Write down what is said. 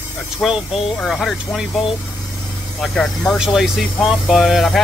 A 12 volt or 120 volt, like a commercial AC pump, but I've had